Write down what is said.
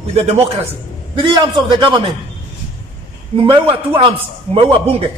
With the democracy. Three arms of the government. Mmeua two arms, mmeua bunge.